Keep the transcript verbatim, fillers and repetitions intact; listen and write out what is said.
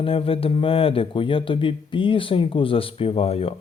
Ведмедику, я тобі пісеньку заспіваю.